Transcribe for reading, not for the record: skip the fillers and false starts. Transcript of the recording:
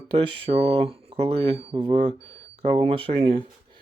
Те, що коли в кавомашині